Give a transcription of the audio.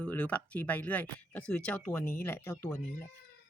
หรือผักชีใบเลื่อย ก็คือเจ้าตัวนี้แหละ เจ้าตัวนี้แหละ